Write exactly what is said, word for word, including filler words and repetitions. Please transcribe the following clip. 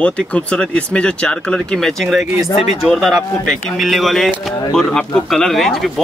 बहुत ही खूबसूरत। इसमें जो चार कलर की मैचिंग रहेगी, इससे भी जोरदार आपको पैकिंग मिलने वाले है और आपको कलर रेंज भी बहुत।